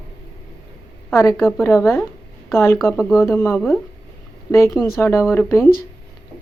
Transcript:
அரை கப்பு ரவை, 1/4 கப்பு கோதுமை மாவு, பேக்கிங் சோடா ஒரு பிஞ்ச்.